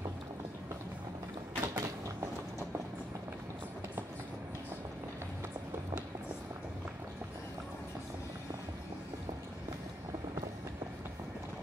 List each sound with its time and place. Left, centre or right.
1.6 s mechanisms: right